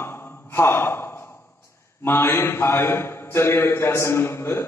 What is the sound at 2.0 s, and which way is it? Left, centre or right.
A man's voice, left.